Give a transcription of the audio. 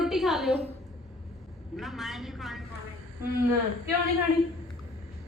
روٹی کھا لیو۔ نہ، میں نہیں کھانی کھانی۔ نہ، کیوں نہیں کھانی؟